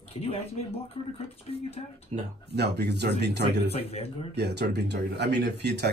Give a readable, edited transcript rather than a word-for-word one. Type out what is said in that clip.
Can you activate blocker on a card that's being attacked? No. No, because it's already being targeted. It's like Vanguard? Yeah, it's already being targeted. I mean, if he attacks.